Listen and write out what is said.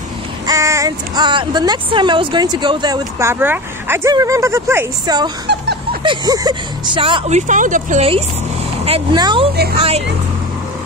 And the next time I was going to go there with Barbara, I didn't remember the place. So we found a place, and now I.